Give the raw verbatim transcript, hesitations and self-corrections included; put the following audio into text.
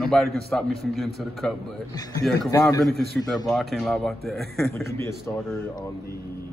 Nobody can stop me from getting to the cup, but yeah, Kivon Bennett can shoot that ball. I can't lie about that. Would you be a starter on the